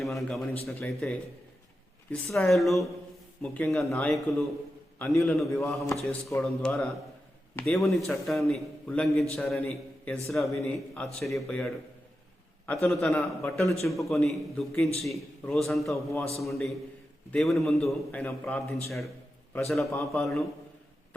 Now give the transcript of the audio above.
మనం గమనించినట్లయితే ఇశ్రాయేలు ముఖ్యంగా నాయకులు అన్యులను వివాహం చేసుకోవడం ద్వారా దేవుని చట్టాన్ని ఉల్లంఘించారని ఎజ్రా విని ఆశ్చర్యపోయాడు. అతను తన బట్టలు చింపుకొని దుఃఖించి రోజంతా ఉపవాసం ఉండి దేవుని ముందు ఆయన ప్రార్థించాడు. ప్రజల పాపాలను